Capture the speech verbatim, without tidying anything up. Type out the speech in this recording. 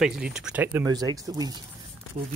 Basically to protect the mosaics that we will be.